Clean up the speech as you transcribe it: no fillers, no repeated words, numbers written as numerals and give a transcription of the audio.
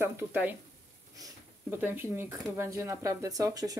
Tam tutaj, bo ten filmik będzie naprawdę co, Krzysiu?